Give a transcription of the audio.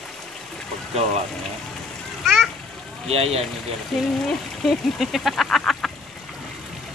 Pegel lah nih. Iya, ini dia. Sini.